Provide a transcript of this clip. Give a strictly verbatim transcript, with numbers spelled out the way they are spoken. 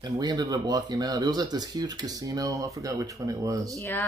And we ended up walking out. It was at this huge casino. I forgot which one it was. Yeah.